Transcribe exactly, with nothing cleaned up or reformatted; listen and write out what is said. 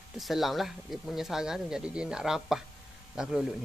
Terselam lah dia punya sarang tu. Jadi dia nak rampah lah kelulut ni.